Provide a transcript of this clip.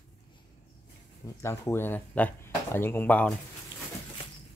Đang khui này, đây là những con bao này.